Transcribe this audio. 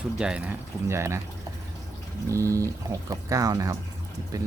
ชุดใหญ่นะฮะกลุ่มใหญ่นะ มี 6 กับ 9 นะครับ ที่เป็น